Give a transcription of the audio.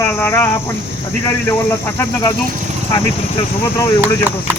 लढा आपण अधिकारी लेवलला ताकद न गाजू, आम्ही तुमच्यासोबत राहू, एवढंच या प्रसंगी.